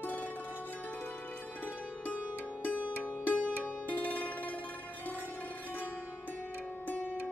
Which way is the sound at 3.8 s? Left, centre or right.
Left.